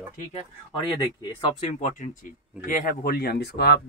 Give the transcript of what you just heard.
ठीक है। और ये देखिए सबसे इम्पोर्टेंट चीज, ये है वॉल्यूम, इसको आप।